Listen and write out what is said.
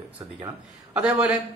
ശ്രദ്ധിക്കണം. അതേപോലെ.